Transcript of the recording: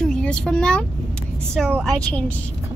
2 years from now. So I changed.